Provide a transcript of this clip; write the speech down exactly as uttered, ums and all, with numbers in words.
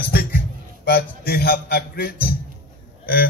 Speak, but they have agreed. Uh,